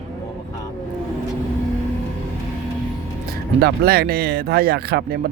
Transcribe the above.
อันดับแรกนี่ถ้าอยากขับเนี่ยมัน